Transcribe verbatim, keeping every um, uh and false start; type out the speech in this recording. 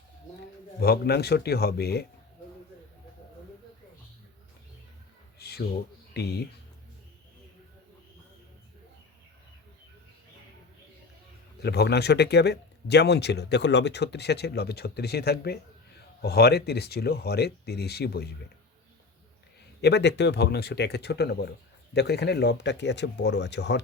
ভগ্নাংশটি হবে সটি তাহলে ভগ্নাংশটা কী হবে? যেমন ছিল, দেখো লবে ছত্রিশ আছে, লবে ছত্রিশই থাকবে, হরে তিরিশ ছিল, হরে তিরিশই বসবে। এবার দেখতে হবে ভগ্নাংশটা একে ছোটো না বড়। দেখো এখানে লবটা কি আছে? বড় আছে, হর।